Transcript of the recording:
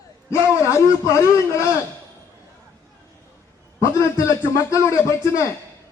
ஏன் ஒரு அறிவிப்பு அறிவிங்களே? 18 லட்சம் மக்களுடைய பிரச்சனை.